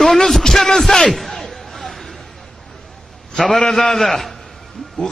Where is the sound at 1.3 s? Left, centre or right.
Centre.